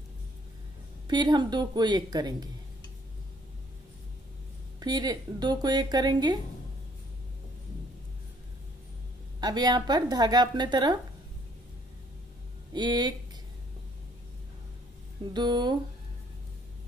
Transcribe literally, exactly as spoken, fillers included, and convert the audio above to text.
फिर हम दो को एक करेंगे, फिर दो को एक करेंगे। अब यहाँ पर धागा अपने तरफ, एक, दो।